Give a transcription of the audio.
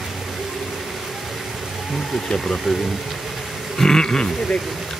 Uite ce aproape vine.